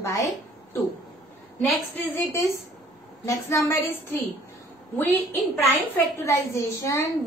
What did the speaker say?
By 2. Next digit is, next number is 3. We in prime factorization